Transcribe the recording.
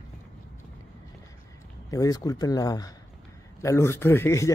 Digo, disculpen la luz, pero llegué ya.